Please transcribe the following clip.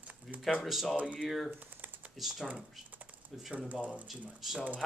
If you've covered us all year, it's turnovers. We've turned the ball over too much. So.